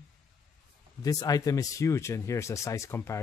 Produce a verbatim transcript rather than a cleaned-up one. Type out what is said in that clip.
This item is huge, and here's a size comparison.